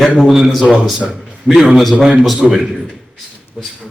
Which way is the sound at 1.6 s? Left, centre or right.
Centre.